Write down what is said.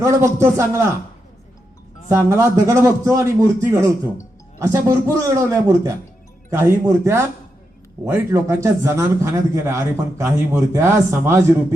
दगड बघतो, चांगला चांगला दगड बघतो आणि मूर्ती घडवतो. अशा भरपूर घडवल्या मूर्त्या. काही मूर्त्या वाईट लोकांच्या जनानखान्यात गेल्या. अरे पण काही मूर्त्या समाजरूपी.